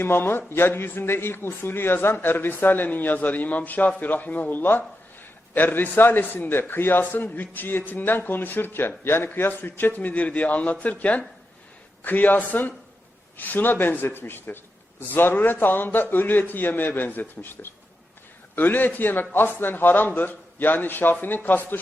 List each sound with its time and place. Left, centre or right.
0.0 s a man's voice: left